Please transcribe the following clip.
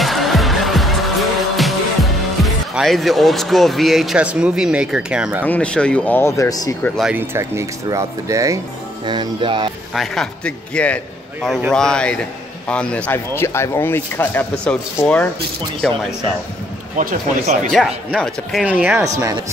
I have the old school VHS movie maker camera. I'm going to show you all their secret lighting techniques throughout the day. And I have to get a ride on this. I've only cut episode 4. Kill myself. Watch out for the coffee. Yeah, no, it's a pain in the ass, man.